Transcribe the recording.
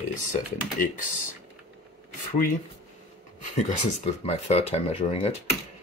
A7X3, because it's my third time measuring it.